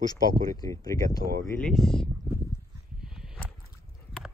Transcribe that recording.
Будешь палку ретрит. Приготовились.